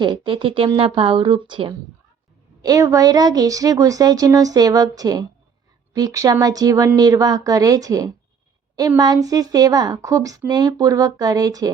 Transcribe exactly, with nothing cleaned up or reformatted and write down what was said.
તેથી તેમના ભાવરૂપ છે. એ વૈરાગી શ્રી ગુસાઈજીનો સેવક છે. ભિક્ષામાં જીવન નિર્વાહ કરે છે. એ માનસી સેવા ખૂબ સ્નેહપૂર્વક કરે છે.